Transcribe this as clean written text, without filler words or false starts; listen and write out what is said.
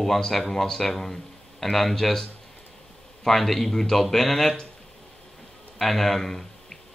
1717, and then just find the eboot.bin in it, and.